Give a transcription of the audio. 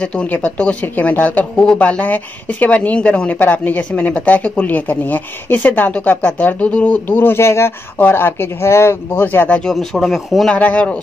जैतून के पत्तों को सिरके में डालकर खूब उबालना है। इसके बाद नीम गर्म होने पर आपने जैसे मैंने बताया कि कुल्लियाँ करनी है। इससे दांतों का आपका दर्द दूर हो जाएगा और आपके जो है बहुत ज़्यादा जो मसूड़ों में खून आ रहा है और।